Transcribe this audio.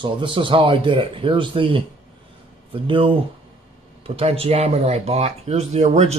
So this is how I did it. Here's the new potentiometer I bought. Here's the original.